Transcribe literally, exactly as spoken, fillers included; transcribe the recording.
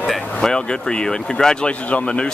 Day. Well, good for you, and congratulations on the new